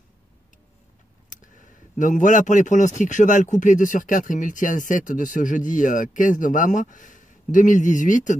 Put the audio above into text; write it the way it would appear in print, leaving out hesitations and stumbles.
Donc voilà pour les pronostics cheval couplé 2 sur 4 et multi 1-7 de ce jeudi 15 novembre 2018.